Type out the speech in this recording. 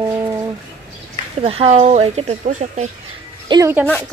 Cái bài hâu ấy cái bài bố cho cái ít lưu cho nó.